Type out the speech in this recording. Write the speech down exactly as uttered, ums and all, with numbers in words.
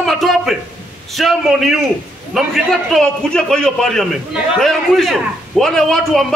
Matope, shame on you. Na mkitaka tutawakujia kwa hiyo parliament. Na ya mwisho, wale watu ambao.